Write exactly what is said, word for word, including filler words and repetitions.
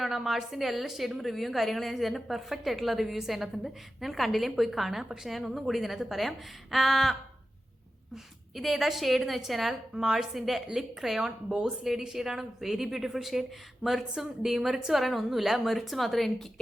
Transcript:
മാർസിന്റെ എല്ലാ ഷെയ്ഡും റിവ്യൂവും കാര്യങ്ങളും ഞാൻ ചെയ്തിട്ടുണ്ട്. പെർഫെക്റ്റ് ആയിട്ടുള്ള റിവ്യൂസ് അതിനകത്തുണ്ട്. നിങ്ങൾ കണ്ടില്ലേ പോയി കാണുക. പക്ഷേ ഞാൻ ഒന്നും കൂടി ഇതിനകത്ത് പറയാം. ഇതേതാ ഷെയ്ഡ് എന്ന് വെച്ച് കഴിഞ്ഞാൽ മാർസിന്റെ lip crayon boss lady ഷെയ്ഡാണ്. Very beautiful shade. മെറിറ്റ്സും demerits പറയാൻ ഒന്നുമില്ല. മെറിറ്റ്സ് മാത്രമേ എനിക്ക്.